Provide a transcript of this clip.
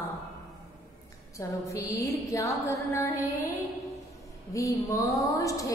चलो, फिर क्या करना है? We must.